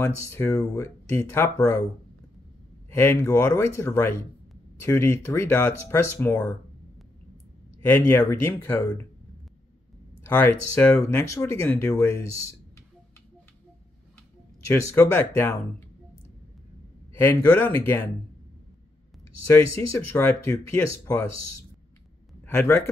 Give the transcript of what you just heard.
Once to the top row and go all the way to the right to the three dots, press more, and yeah, redeem code. Alright, so next what you're going to do is just go back down and go down again. So you see subscribe to PS Plus. I'd recommend